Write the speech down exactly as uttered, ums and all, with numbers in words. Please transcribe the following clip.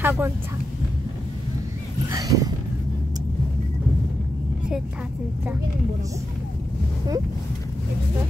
학원차. 싫다 진짜. 여기는 뭐라고? 응?